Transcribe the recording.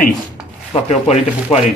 Papel 40 por 40.